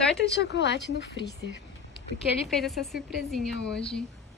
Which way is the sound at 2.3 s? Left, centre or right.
Centre.